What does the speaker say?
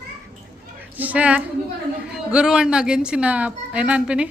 ಶೇ ಗುರುವಣ್ಣ ಗೆಂಚಿನ ಏನನ್ಪಿನಿ.